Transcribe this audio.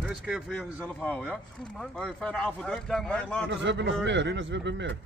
Deze keer voor jezelf houden, ja? Is goed, man. Hoi, fijne avond, hè. Bedankt, man. Later. Rinus, we hebben nog meer. Rinus, we hebben meer.